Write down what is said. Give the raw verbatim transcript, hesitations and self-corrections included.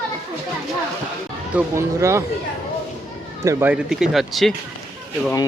তো বন্ধুরা, বাইরের দিকে যাচ্ছি এবং।